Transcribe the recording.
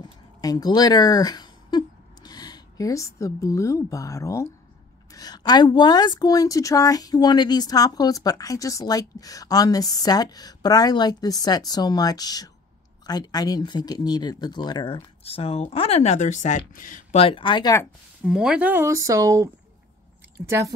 And glitter. Here's the blue bottle. I was going to try one of these top coats, but I just like on this set, but I like this set so much. I didn't think it needed the glitter. So on another set, but I got more of those, so definitely.